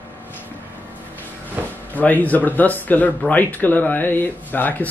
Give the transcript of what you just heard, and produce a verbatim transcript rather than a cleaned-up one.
बड़ा ही ज़बरदस्त colour, bright colour आया है ये। बैक।